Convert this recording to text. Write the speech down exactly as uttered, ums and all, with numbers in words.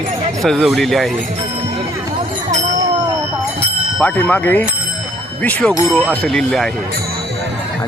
सजवलेली आहे. पाठीमागे विश्वगुरु असं लिहिले आहे.